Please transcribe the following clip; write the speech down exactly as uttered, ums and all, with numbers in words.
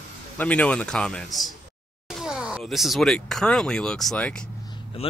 Let me know in the comments. So this is what it currently looks like. And let